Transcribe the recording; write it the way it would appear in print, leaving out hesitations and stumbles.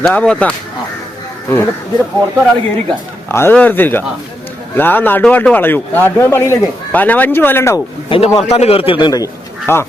ഇതാ പോത്താ. ഇതിന് പുറത്തൊരാൾ കയറിക്കാം. അത് കയർത്തിരിക്ക. ഞാൻ നടുവായിട്ട് വളയൂ. നാട്ടുകാൻ പണിയില്ലേ? പനവഞ്ചി പോലെ ഉണ്ടാവും അതിന്റെ പുറത്താണ് കയർത്തിരുന്നുണ്ടെങ്കിൽ. ആ.